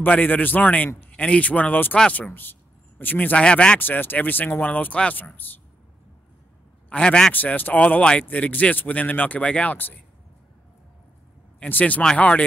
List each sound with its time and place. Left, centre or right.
0.0 s speech: left
3.3 s speech: centre
3.8 s speech: left
6.9 s speech: centre
7.3 s speech: left
11.6 s speech: centre